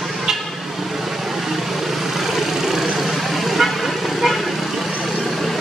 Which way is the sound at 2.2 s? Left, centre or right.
Centre.